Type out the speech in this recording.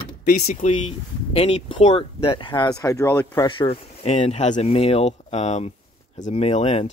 Basically, any port that has hydraulic pressure and has a male end.